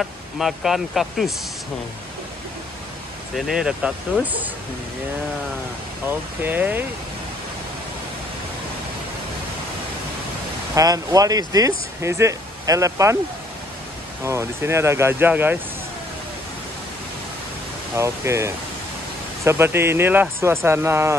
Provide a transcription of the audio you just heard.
Makan kaktus. Sini ada kaktus. Ya, oke. And what is this? Is it elephant? Oh, di sini ada gajah, guys. Oke. Seperti inilah suasana.